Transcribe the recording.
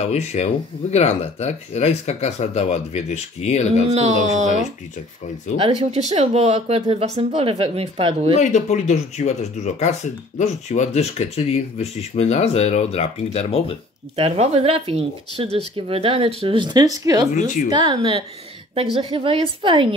Się wygrane, tak? Rajska kasa dała dwie dyszki, elegancko, udało się znaleźć pliczek w końcu. Ale się ucieszyłem, bo akurat te dwa symbole mi wpadły. No i do puli dorzuciła też dużo kasy, dorzuciła dyszkę, czyli wyszliśmy na zero, draping darmowy. Darmowy draping, trzy dyszki wydane, trzy dyszki odzyskane. Także chyba jest fajnie.